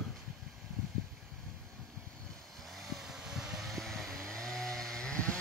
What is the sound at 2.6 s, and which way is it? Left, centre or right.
Vehicle, centre.